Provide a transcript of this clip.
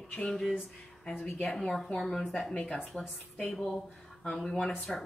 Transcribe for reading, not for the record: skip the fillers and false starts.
Changes, as we get more hormones that make us less stable, we want to start